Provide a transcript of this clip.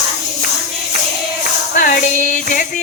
પડી. જય શ્રી.